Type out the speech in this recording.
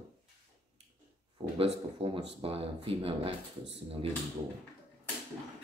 For best performance by a female actress in a leading role.